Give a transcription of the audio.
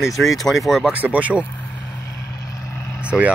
23, 24 bucks a bushel. So yeah,